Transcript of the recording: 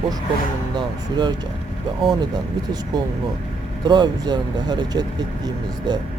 Boş konumundan sürerken ve aniden vites kolunu drive üzerinde hareket ettiğimizde.